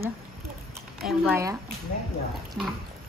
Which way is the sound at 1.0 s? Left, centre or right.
Centre.